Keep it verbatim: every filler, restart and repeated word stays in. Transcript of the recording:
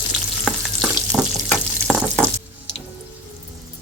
(no speech)